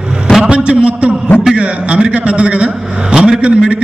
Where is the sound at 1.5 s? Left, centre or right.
Right.